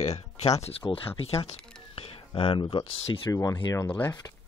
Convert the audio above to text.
Cat, it's called HappyCat, and we've got see-through one here on the left.